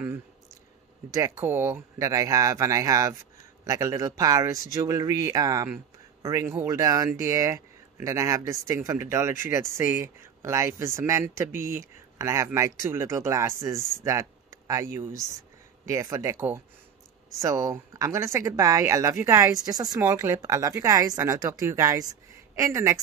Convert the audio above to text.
decor that I have, and I have like a little Paris jewelry ring holder on there. And then I have this thing from the Dollar Tree that say life is meant to be. And I have my two little glasses that I use there for decor. So I'm going to say goodbye. I love you guys. Just a small clip. I love you guys, and I'll talk to you guys in the next.